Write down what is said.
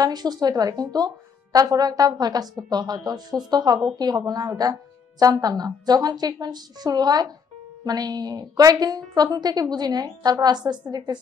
আমি সুস্থ হতে পারি, কিন্তু তারপরে একটা ভয় কাজ করতে, হয়তো সুস্থ হব কি হব না ওটা জানতাম না। যখন ট্রিটমেন্ট শুরু হয়, মানে কয়েকদিন প্রথম থেকে বুঝি নাই, তারপর আস্তে আস্তে দেখতেছি।